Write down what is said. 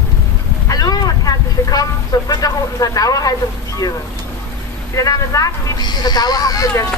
Hallo und herzlich willkommen zur Fütterung unserer Dauerhaltungstiere. Wie der Name sagt, leben die Tiere dauerhaft in der